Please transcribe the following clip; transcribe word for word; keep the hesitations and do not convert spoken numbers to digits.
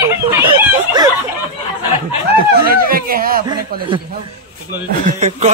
College में के है, अपने कॉलेज के है।